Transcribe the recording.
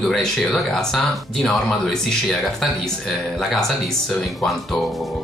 Dovrai scegliere la casa, di norma dovresti scegliere la carta Dis, la casa Dis, in quanto